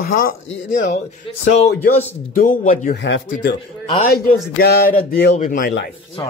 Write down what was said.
How, you know, so just do what you have to do. I just gotta deal with my life.